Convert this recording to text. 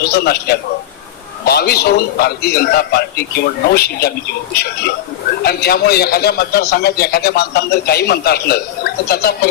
नसल्यामुळं 22 वरून भारतीय जनता पार्टी केवळ 9 सीट आम्ही जिंकू शकली. आणि त्यामुळे एखाद्या मतदारसंघात एखाद्या माणसानं जर काही म्हणत असलं तर त्याचा.